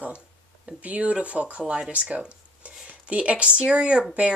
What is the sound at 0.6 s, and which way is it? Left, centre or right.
Speech, right.